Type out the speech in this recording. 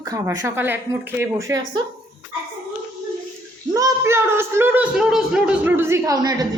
খাবার সকালে এক মুঠ খেয়ে বসে আছো। নো লুডুস লুডুস লুডুস লুডুসই খাও না এটা।